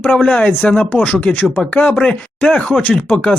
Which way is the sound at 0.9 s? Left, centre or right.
Left.